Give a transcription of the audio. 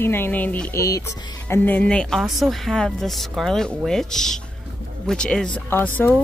$9.98. And then they also have the Scarlet Witch, which is also